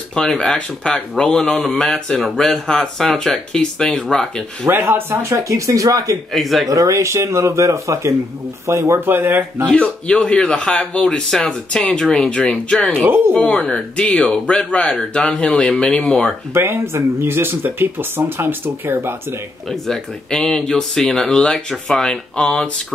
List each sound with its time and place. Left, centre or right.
0.4 s speech: centre
4.6 s speech: right
6.3 s speech: centre
6.7 s speech: right
9.7 s speech: centre
16.5 s speech: right
19.7 s speech: centre